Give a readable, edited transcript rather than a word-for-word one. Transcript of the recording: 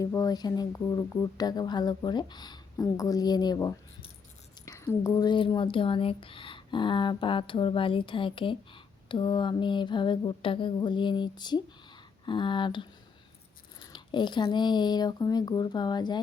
এখানে গুড়টাকে ভালো করে গলিয়ে নেব। গুড়ের মধ্যে অনেক পাথর বালি থাকে, তো আমি এইভাবে গুড়টাকে গলিয়ে নিচ্ছি। আর এখানে এইরকমই গুড় পাওয়া যায়।